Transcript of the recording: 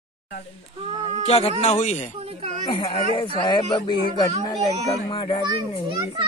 क्या घटना हुई है? अरे साहब, अब ये घटना लड़का मारा भी नहीं।